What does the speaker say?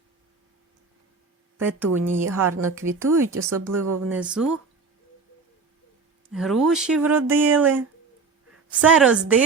Петунії гарно квітують, особливо внизу. Груші вродили. Все.